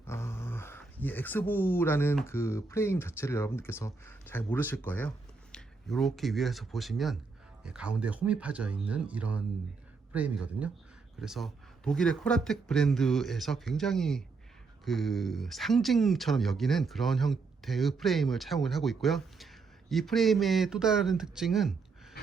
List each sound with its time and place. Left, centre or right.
0.0 s speech: centre